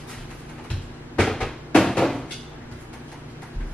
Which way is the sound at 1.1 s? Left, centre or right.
Centre.